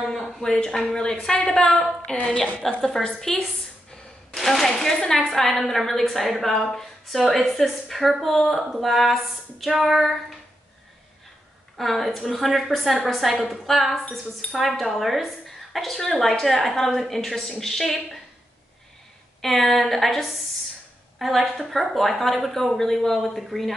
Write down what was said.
which I'm really excited about. And yeah, that's the first piece. Okay, here's the next item that I'm really excited about. So it's this purple glass jar. It's 100% recycled glass. This was $5. I just really liked it. I thought it was an interesting shape. And I liked the purple. I thought it would go really well with the green.